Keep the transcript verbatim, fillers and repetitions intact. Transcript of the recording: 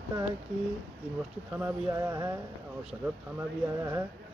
लगता है कि यूनिवर्सिटी थाना भी आया है और सदर थाना भी आया है।